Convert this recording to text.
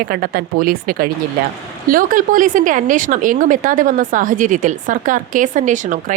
കണ്ടെത്താൻ പോലീസിന് കഴിഞ്ഞില്ല. ലോക്കൽ പോലീസിന്റെ അന്വേഷണം എങ്ങും എത്താതെ വന്ന സാഹചര്യത്തിൽ സർക്കാർ കേസന്വേഷണം.